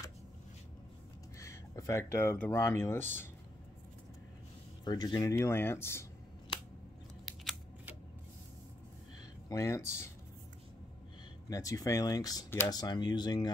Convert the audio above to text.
Effect of the Romulus for Dragunity Lance. Lance. Netsu Phalanx. Yes, I'm using